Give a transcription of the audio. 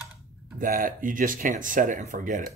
that you just can't set it and forget it.